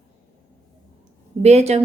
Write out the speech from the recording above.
2 ચમચી.